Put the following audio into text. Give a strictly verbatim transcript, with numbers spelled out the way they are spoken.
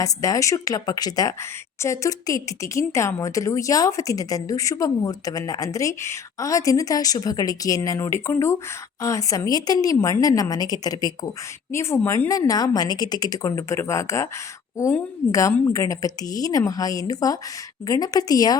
ಮಾಸದ ಶುಕ್ಲ ಪಕ್ಷದ ಚತುರ್ಥಿ ತಿಥಿಗಿಂತ ಮೊದಲು ಯಾವ ದಿನದಂದು ಶುಭ ಮುಹೂರ್ತವನ್ನು, ಅಂದರೆ ಆ ದಿನದ ಶುಭ ಗಳಿಗೆಯನ್ನು ನೋಡಿಕೊಂಡು ಆ ಸಮಯದಲ್ಲಿ ಮಣ್ಣನ್ನು ಮನೆಗೆ ತರಬೇಕು. ನೀವು ಮಣ್ಣನ್ನು ಮನೆಗೆ ತೆಗೆದುಕೊಂಡು ಬರುವಾಗ ಓಂ ಗಂ ಗಣಪತಿಯೇ ನಮಃ ಎನ್ನುವ ಗಣಪತಿಯ.